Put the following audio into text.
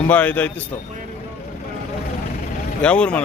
95 అయితే ఇస్తావు. యా ఊరు మన?